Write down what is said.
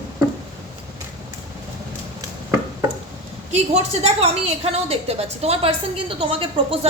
কি ঘটছে দেখো, আমি এখানেও দেখতে পাচ্ছি তোমার পার্সন কিন্তু তোমাকে প্রপোজাল।